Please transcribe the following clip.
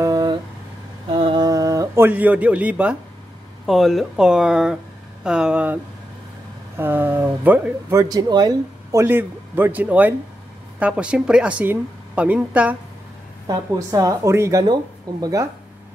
Olio di oliva or virgin oil, olive virgin oil. Tapos siyempre asin, paminta, tapos oregano, kumbaga.